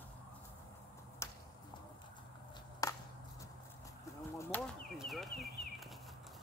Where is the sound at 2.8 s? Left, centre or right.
Centre.